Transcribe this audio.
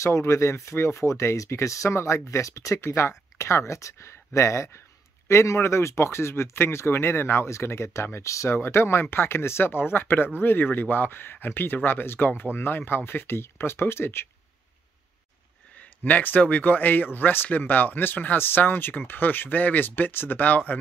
Sold within 3 or 4 days, because something like this, particularly that carrot there, in one of those boxes with things going in and out, is going to get damaged. So I don't mind packing this up. I'll wrap it up really, really well. And Peter Rabbit has gone for £9.50 plus postage. Next up, we've got a wrestling belt, and this one has sounds. You can push various bits of the belt and